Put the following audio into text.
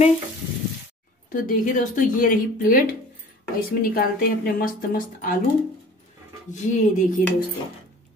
तो देखिए दोस्तों, ये रही प्लेट और इसमें निकालते हैं अपने मस्त मस्त आलू। ये देखिए दोस्तों।